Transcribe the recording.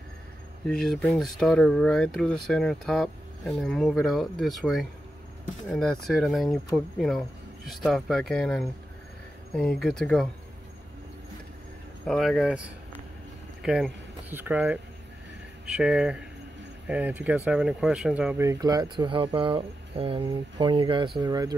You just bring the starter right through the center top and then move it out this way, and that's it. And then you put, your stuff back in, and you're good to go. Alright guys, again, subscribe, share, and if you guys have any questions, I'll be glad to help out and point you guys in the right direction.